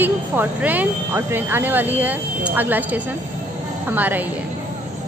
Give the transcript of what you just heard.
For train, और train आने वाली है, अगला स्टेशन हमारा ही है।